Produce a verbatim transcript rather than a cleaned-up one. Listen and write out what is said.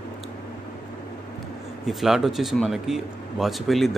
ఈ ఫ్లాట్ వచ్చేసి మనకి బాచుపల్లి.